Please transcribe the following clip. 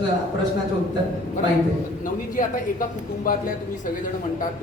प्रश्नाचं उत्तर माहिती आहे. नवनीतजी, आता एका कुटुंबातल्या तुम्ही सगळेजण म्हणतात.